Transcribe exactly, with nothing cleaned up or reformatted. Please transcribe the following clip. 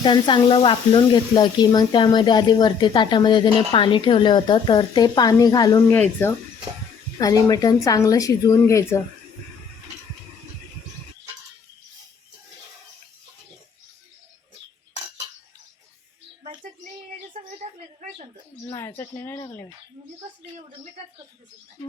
मटण चांगलं वाफलून घेतलं की मग त्यामध्ये आधी वरती ताटामध्ये त्याने पाणी ठेवलं होतं, तर ते पाणी घालून घ्यायचं आणि मटण चांगलं शिजवून घ्यायचं. बाई, चटणी याच्या सगळी टाकली का काय सांगतो? नाही, चटणी नाही टाकली मी. म्हणजे कसली एवढं मिठात कसं दिसत नाही.